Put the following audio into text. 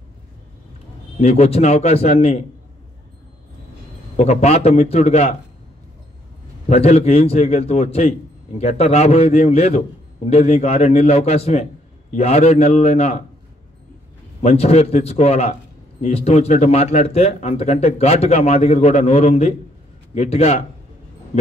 నీకు వచ్చిన అవకాశాన్ని ఒక పాత మిత్రుడిగా ప్రజలకు ఏం చేయగలుగుతావో చెయ్యి. ఇంకెట్టా రాబోయేది ఏం లేదు, ఉండేది నీకు 6-7 నెలల అవకాశమే. ఈ 6-7 నెలలైనా మంచి పేరు తెచ్చుకోవాలా. నీ ఇష్టం వచ్చినట్టు మాట్లాడితే అంతకంటే ఘాటుగా మా దగ్గర కూడా నోరుంది, గట్టిగా.